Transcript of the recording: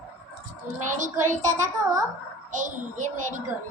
ম্যারিগোল্ডটা দেখো, এই যে ম্যারিগোল্ড।